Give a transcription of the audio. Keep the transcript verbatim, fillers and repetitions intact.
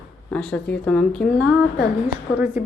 Наша з Ітаном кімната, ліжко розібрали.